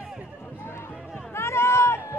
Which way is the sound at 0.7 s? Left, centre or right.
Left.